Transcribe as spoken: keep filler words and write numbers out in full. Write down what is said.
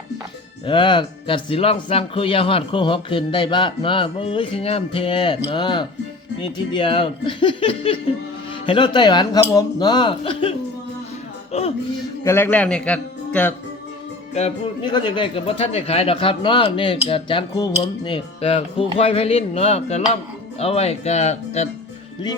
เออกัดสิลองสั่งคุยาฮอดคู่หกขึ้นได้บ้าเนาะโอ้ยคืองามแท้เนาะนี่ทีเดียว ฮัลโหลไต้หวันครับผมเนาะ โอ้ก็แรกๆเนี่ยก็ก็ ก็พูดนี่ก็จะได้กับบ่ท่านได้ขายดอกครับเนาะนี่ก็จานครูผมนี่ก็ครูพลอยไพลินเนาะก็ลองเอาไว้ก็ก็ รี